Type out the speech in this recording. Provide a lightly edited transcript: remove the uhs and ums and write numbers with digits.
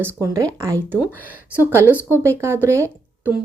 ಕಲಿಸ್ಕೊಂಡ್ರೆ ಆಯಿತು. ಸೊ ಕಲಿಸ್ಕೋಬೇಕಾದ್ರೆ ತುಂಬ.